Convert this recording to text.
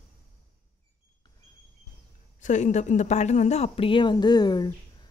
So இந்த pattern வந்து அப்படியே வந்து.